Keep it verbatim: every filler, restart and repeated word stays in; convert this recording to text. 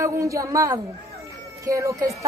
Hago un llamado que lo que está